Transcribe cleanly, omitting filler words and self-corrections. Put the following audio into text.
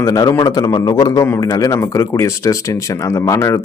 அந்த நறுமணத்தை நம்ம நுகர்ந்தோம் அப்படின்னாலே நமக்கு இருக்கக்கூடிய ஸ்ட்ரெஸ், டென்ஷன், அந்த மன அழுத்தம்.